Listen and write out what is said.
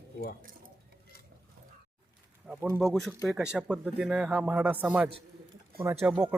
आपण बघू शकतोय कशा पद्धतीनं हा मराठा समाज कुणाच्या बोकडा.